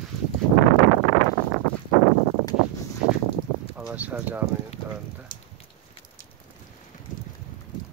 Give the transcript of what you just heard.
Alaşar Camii'nin önünde.